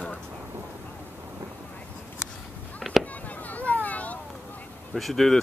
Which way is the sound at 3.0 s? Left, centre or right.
Left.